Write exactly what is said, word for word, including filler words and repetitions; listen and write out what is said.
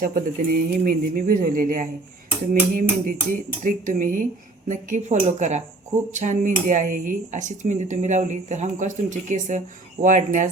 अशा पद्धतीने ही मेहंदी मी भिजवलेली आहे. तुम्ही ही मेहंदीची ट्रिक तुम्ही ही नक्की फॉलो करा. खूप छान मेहंदी आहे ही. अशीच मेहंदी तुम्ही लावली तर हमखास तुमचे केस वाढण्यास.